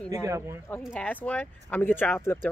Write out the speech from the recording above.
He got one. Oh, he has one? I'm gonna get y'all flipped.